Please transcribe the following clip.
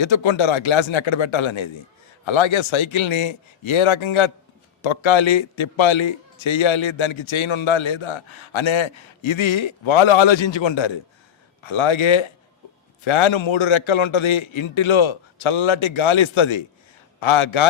ఎత్తుక్కుంటారు ఆ గ్లాస్ని ఎక్కడ పెట్టాలనేది. అలాగే సైకిల్ని ఏ రకంగా తొక్కాలి, తిప్పాలి, చెయ్యాలి, దానికి చైన్ ఉందా లేదా అనే ఇది వాళ్ళు ఆలోచించుకుంటారు. అలాగే ఫ్యాను 3 రెక్కలు ఉంటుంది, ఇంటిలో చల్లటి గాలి ఇస్తుంది. ఆ గాలి.